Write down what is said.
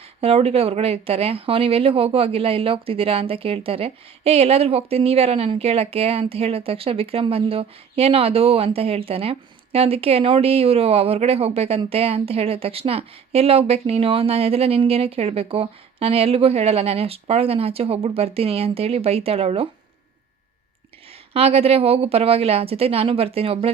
ರೌಡಿಗಳು ಹೊರಗಡೆ ಇರ್ತಾರೆ. ನೀವೆಲ್ಲೂ ಹೋಗೋ ಹಾಗಿಲ್ಲ, ಎಲ್ಲೋ ಹೋಗ್ತಿದ್ದೀರಾ ಅಂತ ಕೇಳ್ತಾರೆ. ಏ ಎಲ್ಲಾದರೂ ಹೋಗ್ತೀನಿ, ನೀವ್ಯಾರೋ ನನ್ನ ಕೇಳೋಕ್ಕೆ ಅಂತ ಹೇಳಿದ ತಕ್ಷಣ ವಿಕ್ರಮ್ ಬಂದು ಏನೋ ಅದು ಅಂತ ಹೇಳ್ತಾನೆ. ಅದಕ್ಕೆ ನೋಡಿ ಇವರು ಹೊರಗಡೆ ಹೋಗಬೇಕಂತೆ ಅಂತ ಹೇಳಿದ ತಕ್ಷಣ, ಎಲ್ಲ ಹೋಗ್ಬೇಕು ನೀನು, ನಾನು ಅದೆಲ್ಲ ನಿನಗೇನೋ ಕೇಳಬೇಕು, ನಾನು ಎಲ್ಲಿಗೂ ಹೇಳಲ್ಲ, ನಾನು ಎಷ್ಟು ಪಾಡಿಗೆ ನಾನು ಆಚೆ ಹೋಗ್ಬಿಟ್ಟು ಬರ್ತೀನಿ ಅಂತೇಳಿ ಬೈತಾಳೆ ಅವಳು. ಹಾಗಾದರೆ ಹೋಗು ಪರವಾಗಿಲ್ಲ, ಜೊತೆಗೆ ನಾನು ಬರ್ತೀನಿ, ಒಬ್ಬಳೇ.